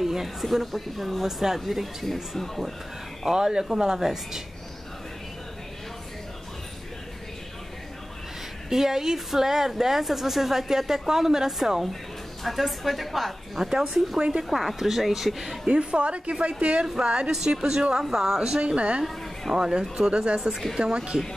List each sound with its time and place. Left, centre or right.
0.0 s speech: centre
3.3 s speech: centre
8.6 s speech: centre
15.6 s a woman's voice: right
18.6 s a woman's voice: right